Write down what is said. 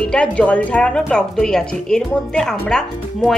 এটা জল ঝরানো টক দই আছে, এর মধ্যে আমরা ময়দা।